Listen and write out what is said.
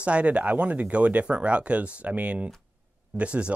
Decided I wanted to go a different route because, I mean, this is a